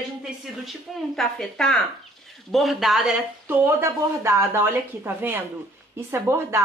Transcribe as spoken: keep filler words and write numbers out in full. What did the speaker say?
De um tecido tipo um tafetá, bordada, ela é toda bordada, olha aqui, tá vendo? Isso é bordado.